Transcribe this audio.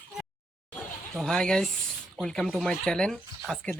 তো hi guys, welcome to my channel. আজকে।